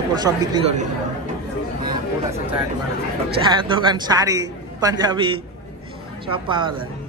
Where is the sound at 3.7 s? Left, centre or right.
Centre.